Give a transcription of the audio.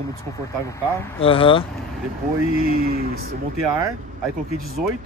Muito desconfortável o carro. Aham. Depois eu montei a ar, aí coloquei 18.